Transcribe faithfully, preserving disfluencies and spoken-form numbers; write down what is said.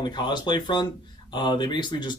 On the cosplay front, uh, they basically just